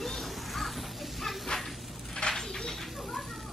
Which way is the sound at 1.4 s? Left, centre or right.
Centre.